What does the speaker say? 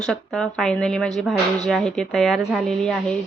शकता, फायनली माझी भाजी जी आहे ती तयार झालेली आहे.